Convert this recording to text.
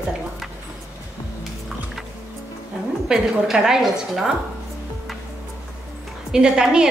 தரலாம். இப்போ இதுக்கு ஒரு கடாய் வச்சுக்கலாம். இந்த தண்ணி.